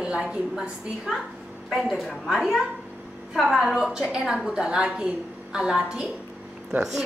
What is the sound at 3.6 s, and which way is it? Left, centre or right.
A woman's voice, centre.